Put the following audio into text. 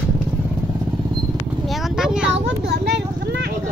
Mẹ con tắt nha. Con tưởng đây là cái mại.